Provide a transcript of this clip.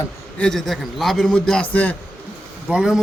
এই যে দেখেন, লাভের মধ্যে আছে, ডলের।